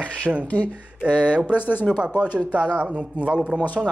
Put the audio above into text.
Merchan aqui. O preço desse meu pacote ele tá no valor promocional.